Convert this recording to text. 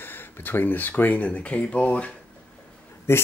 Between the screen and the keyboard. This